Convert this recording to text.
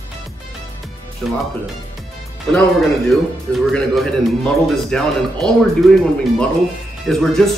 Jalapeno. But now what we're gonna do is we're gonna go ahead and muddle this down, and all we're doing when we muddle is we're just